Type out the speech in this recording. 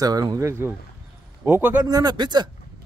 Okwa kadungana betsa.